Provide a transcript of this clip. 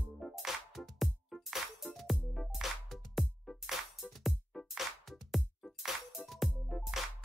(no speech)